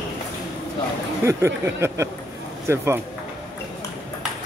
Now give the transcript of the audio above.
真棒。